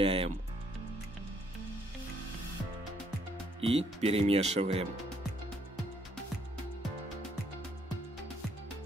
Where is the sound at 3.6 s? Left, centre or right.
Centre.